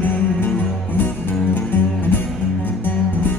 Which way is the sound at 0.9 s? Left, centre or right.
Left.